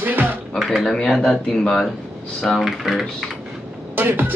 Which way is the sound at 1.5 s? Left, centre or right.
Centre.